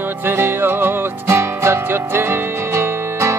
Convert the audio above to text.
רוצה להיות קצת יותר.